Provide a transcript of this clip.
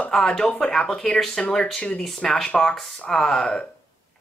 Doe foot applicator similar to the Smashbox.